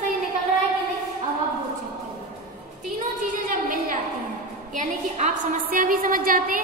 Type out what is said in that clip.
सही निकल रहा है कि नहीं, अब आप वो चेक करिए। तीनों चीज़ें जब मिल जाती हैं, यानी कि आप समस्या भी समझ जाते हैं।